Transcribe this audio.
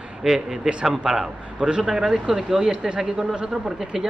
desamparado. Por eso te agradezco de que hoy estés aquí con nosotros, porque es que ya